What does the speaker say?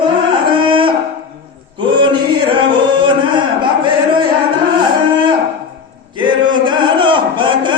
वारा, कोनी रवो ना बापेरो आधार, केरो गाडो पकड़।